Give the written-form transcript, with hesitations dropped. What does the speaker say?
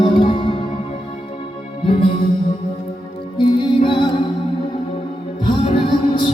네가 다른.